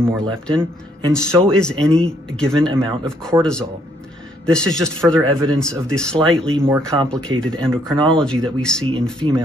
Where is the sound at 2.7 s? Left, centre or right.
Centre.